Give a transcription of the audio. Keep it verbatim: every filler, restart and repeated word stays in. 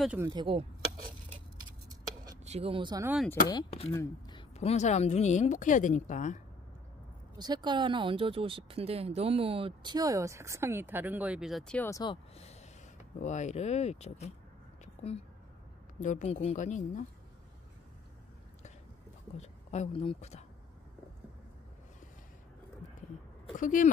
주면 되고, 지금 우선은 이제 음, 보는 사람 눈이 행복해야 되니까 색깔 하나 얹어주고 싶은데 너무 튀어요. 색상이 다른 거에 비해서 튀어서 이 아이를 이쪽에 조금 넓은 공간이 있나? 그래, 바꿔줘. 아이고 너무 크다. 이렇게 크기.